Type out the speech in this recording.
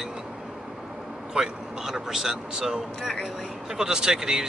Quite 100%, so not really. I think we'll just take it easy.